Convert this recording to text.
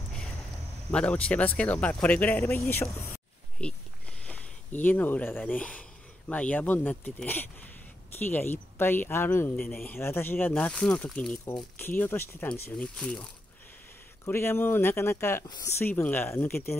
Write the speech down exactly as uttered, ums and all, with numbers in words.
まだ落ちてますけど、まあこれぐらいあればいいでしょう。はい。家の裏がね、まあ野暮になってて、木がいっぱいあるんでね、私が夏の時にこう切り落としてたんですよね、木を。これがもうなかなか水分が抜けてね。